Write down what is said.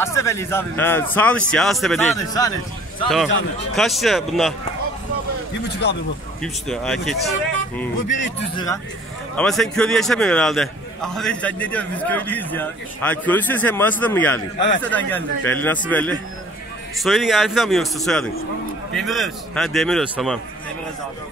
Astebeliyiz abi. Ha, Sağnıç ya, Astepe değil. Sağnıç. Tamam. Abi. Kaç lira bunlar? 1,5 abi bu. 1,5 lira erkek. Bu 1.300 lira. Ama sen köyde yaşamıyorsun herhalde. Abi sen ne diyorsun, biz köylüyüz ya. Ha köylüsün sen, Manisa'dan mı geldin? Manisa'dan geldim. Belli, nasıl belli? Soyadın Elf'den mi yoksa soyadın? Demiröz. Ha Demiröz, tamam. Demiröz abi.